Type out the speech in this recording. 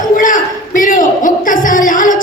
కూడా మీరు ఒక్కసారి.